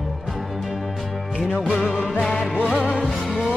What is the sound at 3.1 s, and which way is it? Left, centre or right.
Music, centre.